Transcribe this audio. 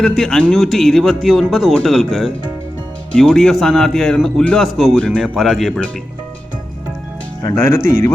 529 വോട്ടുകൾക്ക് UDF സ്ഥാനാർത്ഥിയായിരുന്ന ഉല്ലാസ് കോവൂരിനെ പരാജയപ്പെടുത്തി. 2020.